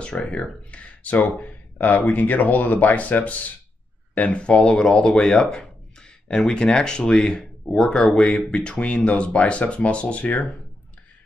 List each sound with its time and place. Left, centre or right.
0.0 s speech: left